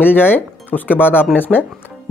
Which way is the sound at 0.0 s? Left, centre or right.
Left.